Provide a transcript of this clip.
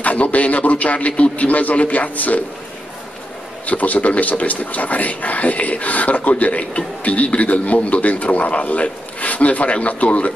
Fanno bene a bruciarli tutti in mezzo alle piazze. Se fosse per me sapreste cosa farei. Raccoglierei tutti i libri del mondo dentro una valle. Ne farei una torre.